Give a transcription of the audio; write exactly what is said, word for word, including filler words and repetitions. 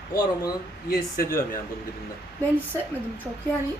O aromanın iyi hissediyorum yani bunun dibinde. Ben hissetmedim çok. Yani.